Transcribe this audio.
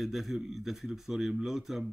Diphyllobothrium latum.